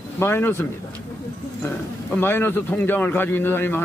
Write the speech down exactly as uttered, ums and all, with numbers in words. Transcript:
마이너스입니다. 예, 마이너스 통장을 가지고 있는 사람이.